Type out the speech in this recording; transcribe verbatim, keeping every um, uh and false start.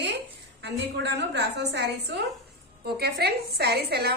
అన్ని కూడాను brasso saris. Okay friends, saris ఎలా